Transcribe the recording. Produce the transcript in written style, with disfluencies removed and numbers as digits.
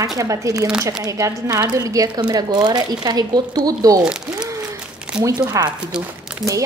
Aqui a bateria não tinha carregado nada, eu liguei a câmera agora e carregou tudo. Muito rápido. Meia